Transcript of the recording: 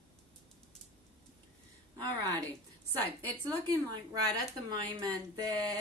Alrighty, so it's looking like right at the moment there